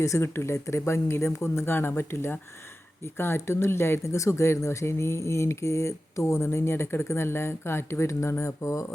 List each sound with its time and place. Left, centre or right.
0.0 s speech: left